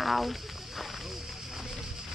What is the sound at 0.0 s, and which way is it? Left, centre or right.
Speech, centre.